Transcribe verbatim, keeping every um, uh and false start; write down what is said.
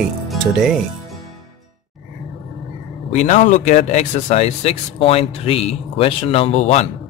Today. We now look at exercise six point three, question number one.